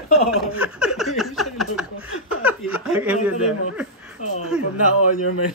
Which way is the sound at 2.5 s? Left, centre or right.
Centre.